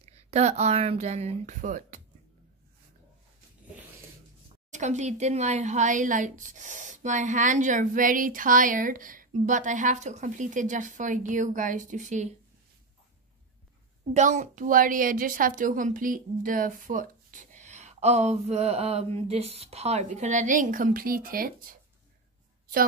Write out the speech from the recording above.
The arms and foot. Completed my highlights. My hands are very tired, but I have to complete it just for you guys to see. Don't worry, I just have to complete the foot of this part because I didn't complete it. So.